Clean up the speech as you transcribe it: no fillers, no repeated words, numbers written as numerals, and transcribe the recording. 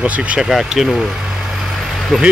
Consigo chegar aqui no Rio.